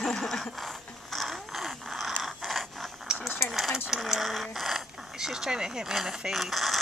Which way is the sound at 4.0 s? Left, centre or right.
Centre.